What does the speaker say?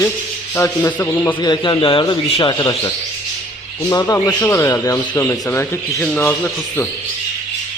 Her kümeste bulunması gereken bir ayarda bir dişi arkadaşlar. Bunlar da anlaşıyorlar herhalde, yanlış görmediysem. Erkek dişinin ağzına kustu.